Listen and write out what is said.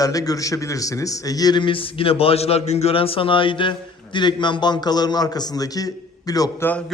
Görüşebilirsiniz. Yerimiz yine Bağcılar Güngören Sanayi'de, direktmen bankaların arkasındaki blokta.